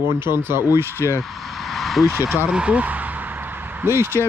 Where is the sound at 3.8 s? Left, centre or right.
Right.